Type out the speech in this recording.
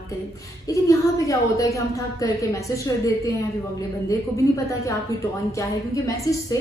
करें। लेकिन यहाँ पे क्या होता है कि हम ठक करके मैसेज कर देते हैं, फिर वो अगले बंदे को भी नहीं पता कि आपकी टोन क्या है, क्योंकि मैसेज से।